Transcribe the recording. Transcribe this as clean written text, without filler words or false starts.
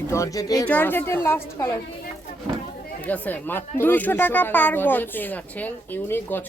এই জর্জেটের last colour. ঠিক আছে, মাত্র 200 টাকা পার গজ। পেয়ে যাচ্ছেন ইউনিক গজ।